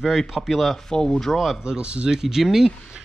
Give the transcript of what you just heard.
Very popular four-wheel drive, little Suzuki Jimny.